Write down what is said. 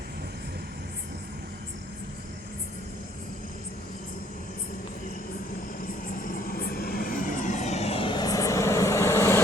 (no speech)